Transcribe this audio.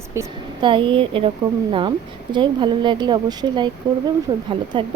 তাই এর এরকম নাম। যাই হোক, ভালো লাগলে অবশ্যই লাইক করবে এবং সবাই ভালো থাকবে।